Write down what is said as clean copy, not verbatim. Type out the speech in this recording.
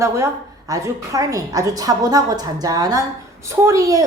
뭐라고요? 아주 calming, 아주 차분하고 잔잔한 소리에.